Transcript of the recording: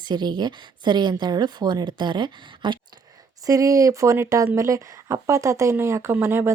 ಸಿರಿಗೆ. ಸರಿ ಅಂತ ಹೇಳಿ ಫೋನ್ ಇಡ್ತಾರೆ. ಅಷ್ಟು ಸಿರಿ ಫೋನ್ ಇಟ್ಟಾದಮೇಲೆ ಅಪ್ಪ ತಾತ ಇನ್ನೂ ಯಾಕೋ ಮನೆ.